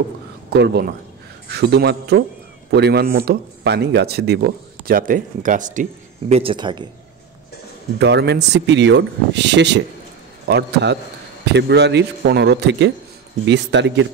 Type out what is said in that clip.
করব না, শুধুমাত্র পরিমাণ মতো পানি গাছে দিব যাতে গাছটি বেঁচে থাকে। ডরমেন্সি পিরিয়ড শেষে অর্থাৎ ফেব্রুয়ারির 15 থেকে 20 তারিখের।